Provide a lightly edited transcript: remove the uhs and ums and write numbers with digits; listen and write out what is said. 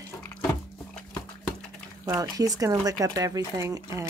Well, he's going to lick up everything.